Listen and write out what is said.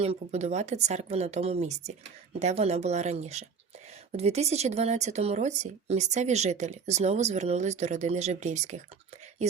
Побудувати церкву на тому місці, де вона була раніше. У 2012 році місцеві жителі знову звернулись до родини Жебрівських із